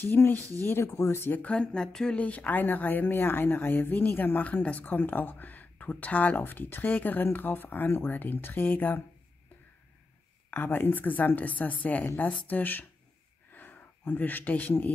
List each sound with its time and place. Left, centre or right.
0.0 s speech: left
1.3 s speech: centre
2.1 s a woman's voice: left
10.5 s a woman's voice: left
13.5 s a sound: left